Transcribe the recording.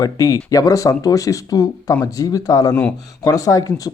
బట్టి ఎవరు సంతోషిస్తూ తమ జీవితాలను కొనసాగించు.